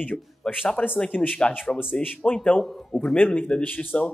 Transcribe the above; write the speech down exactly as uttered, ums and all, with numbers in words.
Vai estar aparecendo aqui nos cards para vocês, ou então o primeiro link da descrição.